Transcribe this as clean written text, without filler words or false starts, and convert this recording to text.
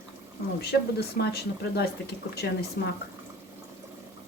Воно взагалі буде смачно, придасть такий копчений смак.